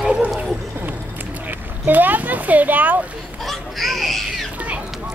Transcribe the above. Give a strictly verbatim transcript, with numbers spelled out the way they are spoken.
Do they have the food out?